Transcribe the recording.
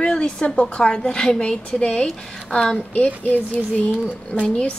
Really simple card that I made today. It is using my new